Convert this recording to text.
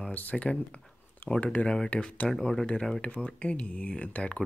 Second order derivative, third order derivative, or any that could.